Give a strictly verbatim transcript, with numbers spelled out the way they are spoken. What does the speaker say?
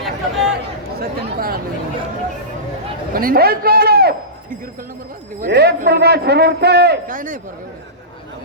सत्याने पाळलं पण एक किरकोळ नंबर एक मुलगा शिरूरचा आहे. काय नाही फरक एवढं.